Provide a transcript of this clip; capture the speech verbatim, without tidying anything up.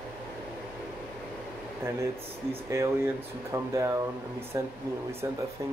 And it's these aliens who come down, and we sent, you know, we sent that thing.